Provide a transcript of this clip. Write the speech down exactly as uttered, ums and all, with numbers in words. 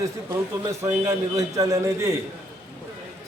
ప్రభుత్వమే స్వయంగా నిర్వహించాలి అనేది.